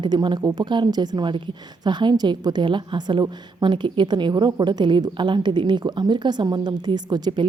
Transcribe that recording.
మనకు ఉపకారం చేసిన వాడికి సహాయం చేయకపోతే ఎలా? అసలు మనకి ఇతను ఎవరో కూడా తెలియదు. అలాంటిది నీకు అమెరికా సంబంధం తీసుకొచ్చి పెళ్లి.